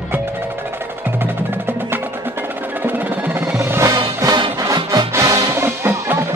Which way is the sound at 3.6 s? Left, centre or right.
Right.